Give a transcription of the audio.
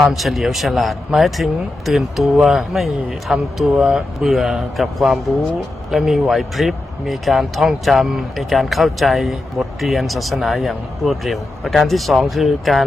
ความเฉลียวฉลาด หมายถึงตื่นตัวไม่ทำตัวเบื่อกับความรู้ และมีไหวพริบ มีการท่องจำมีการเข้าใจบทเรียนศาสนาอย่างรวดเร็ว ประการที่สองคือการ